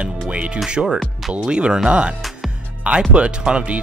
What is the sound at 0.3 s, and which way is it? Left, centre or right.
Music, right.